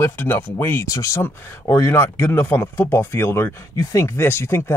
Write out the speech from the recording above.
Lift enough weights or you're not good enough on the football field, or you think this, you think that.